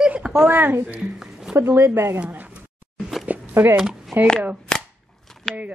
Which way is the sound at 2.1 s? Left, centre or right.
Right.